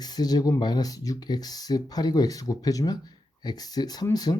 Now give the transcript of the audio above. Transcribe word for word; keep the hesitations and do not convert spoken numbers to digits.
x제곱 마이너스 육 엑스 팔이고 x 곱해주면 x 삼승.